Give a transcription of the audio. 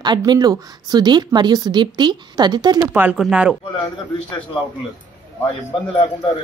అడ్మిన్లు సుధీర్ మరియు సుదీప్తి తదితరులు పాల్గొన్నారు. ఎందుకంటే రిజిస్ట్రేషన్ అవటం లేదు. ఆ ఇబ్బంది లేకుండా.